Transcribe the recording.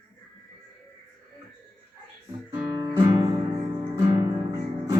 (no speech)